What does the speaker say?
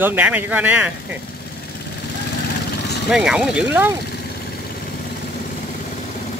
Cơn đạn này cho coi nè. Mấy ngỗng nó dữ lắm.